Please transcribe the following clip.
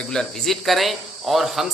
Regular visit करें और हम।